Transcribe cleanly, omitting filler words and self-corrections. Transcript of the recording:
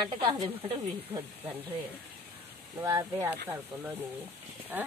అంటే కాదు మాట పీకొద్దు తండ్రి, నువ్వు ఆపే ఆట్లాడుకోలో నువ్వు.